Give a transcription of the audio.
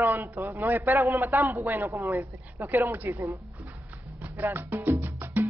Pronto. Nos espera un programa tan bueno como este. Los quiero muchísimo. Gracias.